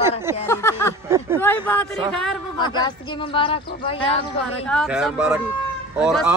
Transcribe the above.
कोई बात नहीं, खैर मुबारक। अगस्त की मुबारक हो भाई, खैर मुबारक, आप खैर मुबारक। और।